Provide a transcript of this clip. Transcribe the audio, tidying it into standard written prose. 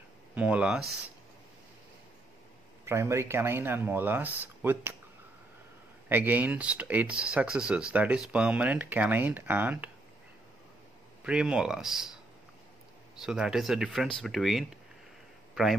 molars, primary canine and molars, with against its successors, that is permanent canine and premolars. So that is the difference between primary.